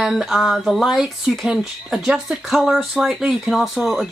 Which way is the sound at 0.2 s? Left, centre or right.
Centre.